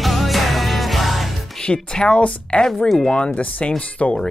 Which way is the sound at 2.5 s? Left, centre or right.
Left.